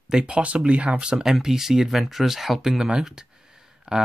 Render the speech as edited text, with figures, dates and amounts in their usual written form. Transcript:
They possibly have some NPC adventurers helping them out.